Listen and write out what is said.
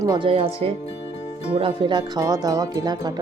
মজাই আছে, ঘোরাফেরা, খাওয়া দাওয়া, কেনাকাটা।